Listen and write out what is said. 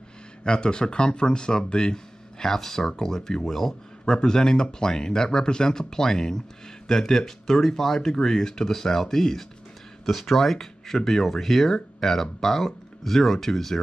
At the circumference of the half circle, if you will, representing the plane, that represents a plane that dips 35 degrees to the southeast. The strike should be over here at about 020.